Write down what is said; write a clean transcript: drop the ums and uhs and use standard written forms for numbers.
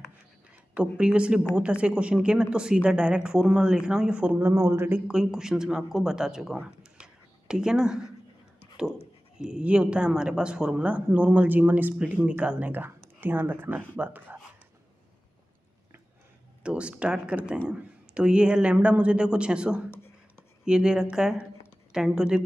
तो प्रीवियसली बहुत ऐसे क्वेश्चन किए, मैं तो सीधा डायरेक्ट फॉर्मूला लिख रहा हूँ, ये फॉर्मूला मैं ऑलरेडी कई क्वेश्चन में आपको बता चुका हूँ, ठीक है ना। तो ये होता है हमारे पास formula normal Zeeman splitting निकालने का, ध्यान रखना इस बात का। तो स्टार्ट करते हैं। तो ये है लैम्डा, मुझे देखो 600 ये दे रखा है, 10 to the